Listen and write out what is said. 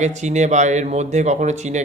চীনে বা এর মধ্যে কখনো চীনে।